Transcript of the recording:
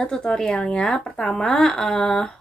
Tutorialnya pertama,